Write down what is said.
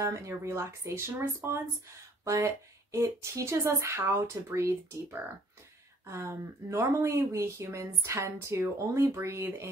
And your relaxation response, but it teaches us how to breathe deeper. Normally, we humans tend to only breathe